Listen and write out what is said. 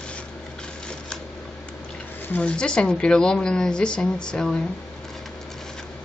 Вот здесь они переломлены, здесь они целые.